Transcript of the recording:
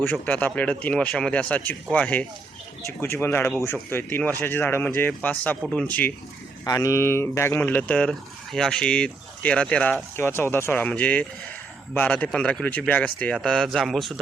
बघू शकतो आता आपल्याकडे 3 वर्षामध्ये असा चिक्कू आहे. चिक्कूची पण झाडं बघू शकतोय. 3 वर्षाची झाडं म्हणजे 5-6 फूट उंची आणि बॅग म्हटलं तर हे अशी 13-13 किंवा 14-16 म्हणजे 12 ते 15 किलोची बॅग असते. आता जांभूळसुद्धा.